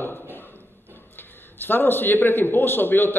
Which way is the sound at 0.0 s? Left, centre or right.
Left.